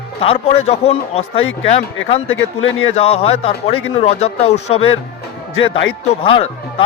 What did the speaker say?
তারপরে যখন অস্থায়ী ক্যাম্প এখান থেকে তুলে নিয়ে যাওয়া হয়, তারপরেই কিন্তু রথযাত্রা উৎসবের যে দায়িত্বভার তা।